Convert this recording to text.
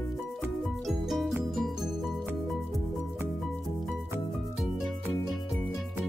(no speech)